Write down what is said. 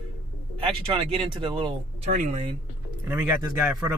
Actually trying to get into the little turning lane. And then we got this guy in front of